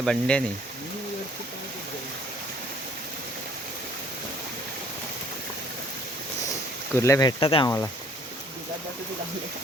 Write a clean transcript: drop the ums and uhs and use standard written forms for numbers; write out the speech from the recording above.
बंड्याने. कुर्ल्या भेटतात आहे आम्हाला.